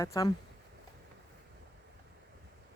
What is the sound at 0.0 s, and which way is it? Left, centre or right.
Speech, centre.